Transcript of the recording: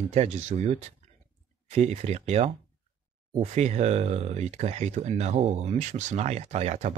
إنتاج الزيوت في إفريقيا، وفيه حيث أنه مش مصنع يعتبر.